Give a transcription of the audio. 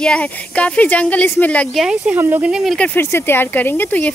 गया है, काफ़ी जंगल इसमें लग गया है। इसे हम लोगों ने मिलकर फिर से तैयार करेंगे तो ये।